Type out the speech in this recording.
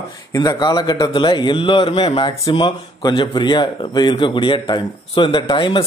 இந்த காலகட்டத்தில் எல்லோருமே மேக்சிமம் கொஞ்சம் ஃப்ரீயாக இருக்கக்கூடிய டைம். ஸோ இந்த டைமை